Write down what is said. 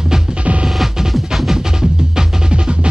(no speech)